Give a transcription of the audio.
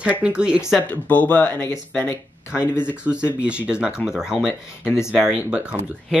Technically, except Boba and I guess Fennec kind of is exclusive because she does not come with her helmet in this variant, but comes with hair.